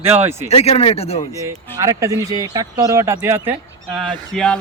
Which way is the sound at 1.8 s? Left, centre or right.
Centre.